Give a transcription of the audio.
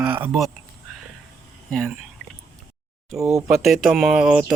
Abot. Yan. So pati ito mga auto.